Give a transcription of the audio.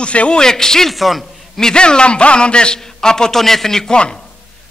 Θεού εξήλθον, μηδέν λαμβάνοντες από των εθνικών.